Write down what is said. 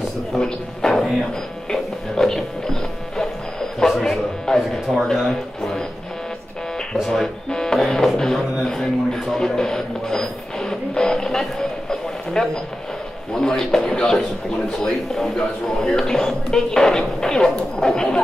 To put an amp in it, because he's a guitar guy. Right. He's like, man, you should be running that thing when it gets all the way up anyway. One night when it's late, you guys are all here. Put one